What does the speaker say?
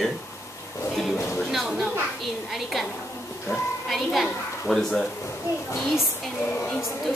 Here? Did you English? No, in Aricana. Huh? Aricana. What is that? Is an institution.